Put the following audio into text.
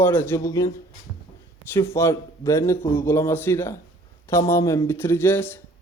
Aracı bugün çift vernik uygulamasıyla tamamen bitireceğiz.